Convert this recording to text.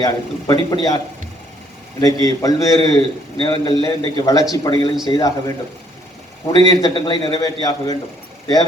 படிப்படியாக இன்றைக்கு பல்வேறு நேரங்களில் இன்றைக்கு வளர்ச்சி பணிகளையும் செய்தாக வேண்டும். குடிநீர் திட்டங்களை நிறைவேற்றியாக வேண்டும். தேவை.